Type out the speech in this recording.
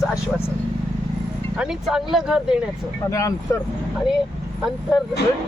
आश्वासन आणि चांगलं घर देण्याचं आणि अंतर. आणि अंतर.